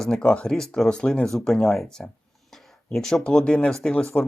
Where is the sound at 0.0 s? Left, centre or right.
Centre.